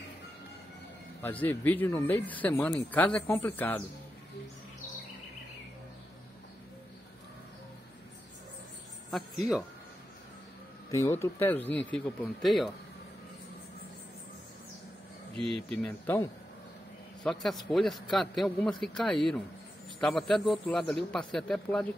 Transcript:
Fazer vídeo no meio de semana em casa é complicado. Aqui, ó, tem outro pezinho aqui que eu plantei, ó, de pimentão. Só que as folhas, tem algumas que caíram. Estava até do outro lado ali, eu passei até pro lado de